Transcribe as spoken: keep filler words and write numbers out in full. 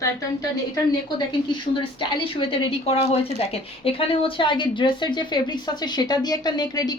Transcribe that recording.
প্যাটার্নটা, এটার নেকও দেখেন কি সুন্দর স্টাইলিশ ওয়েতে রেডি করা হয়েছে। দেখেন, এখানে হচ্ছে আগে ড্রেসের যে ফেব্রিক্স আছে সেটা দিয়ে একটা নেক রেডি।